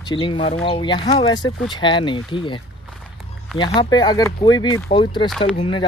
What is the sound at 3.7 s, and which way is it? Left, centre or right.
Speech, centre.